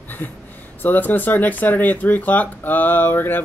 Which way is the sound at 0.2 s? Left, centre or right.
Left.